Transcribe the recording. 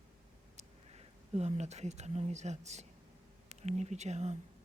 Byłam na twojej kanonizacji, ale nie wiedziałam,